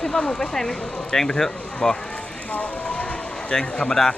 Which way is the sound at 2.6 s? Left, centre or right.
Left.